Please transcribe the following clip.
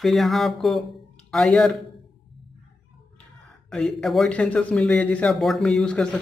फिर यहाँ आपको IR avoid sensors मिल रही है जिसे आप बॉट में यूज़ कर सकते।